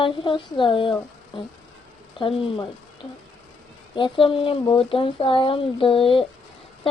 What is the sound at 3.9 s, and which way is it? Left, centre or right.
Child singing, left.